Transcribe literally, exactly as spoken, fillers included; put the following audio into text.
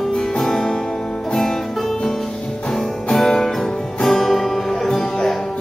มีแทน